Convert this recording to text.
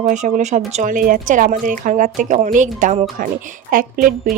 পয়সাগুলো সব জলে যাচ্ছে। আর আমাদের এখানকার থেকে অনেক দাম ওখানে। এক প্লেট।